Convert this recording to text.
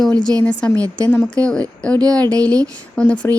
ജോലി ചെയ്യുന്ന സമയത്ത് നമുക്ക് ഒരു ഇടയിൽ ഒന്ന് ഫ്രീ.